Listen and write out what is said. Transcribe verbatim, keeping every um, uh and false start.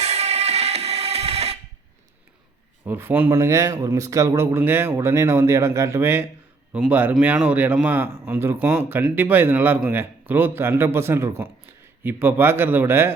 ஒரு ஃபோன் பண்ணுங்கள், ஒரு மிஸ் கால் கூட கொடுங்க, உடனே நான் வந்து இடம் காட்டுவேன். ரொம்ப அருமையான ஒரு இடமா வந்திருக்கோம். கண்டிப்பாக இது நல்லாயிருக்குங்க. Growth hundred percent இருக்கும். இப்போ பார்க்குறத விட.